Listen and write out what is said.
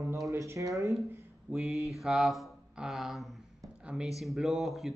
Knowledge sharing. We have an amazing blog. You